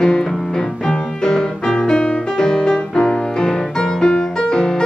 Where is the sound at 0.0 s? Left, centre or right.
Centre.